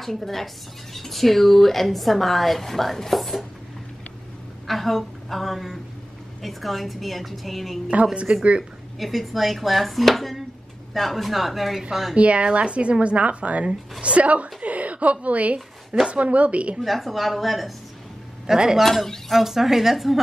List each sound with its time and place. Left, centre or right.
0.0 s a woman's voice: centre
4.6 s a woman's voice: centre
7.9 s a woman's voice: right
9.0 s a woman's voice: centre
12.2 s a woman's voice: right
16.8 s a woman's voice: centre
18.5 s a woman's voice: centre